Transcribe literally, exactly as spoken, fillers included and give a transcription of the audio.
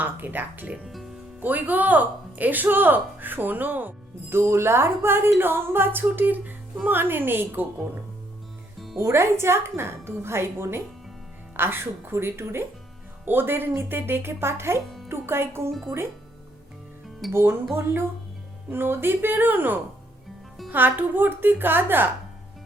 মাকে ডাকলেন, কই গো এসো শোনো, দোলার বাড়ি লম্বা ছুটির মানে নেই কো কোনো। ওরাই যাক না দু ভাই বোনে, আসুক ঘুরে টুরে, ওদের নিতে ডেকে পাঠাই টুকাই কুঙ্কুরে। বোন বলল, নদী পেরোনো, হাঁটু ভর্তি কাদা।